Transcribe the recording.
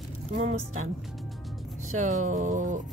I'm almost done. So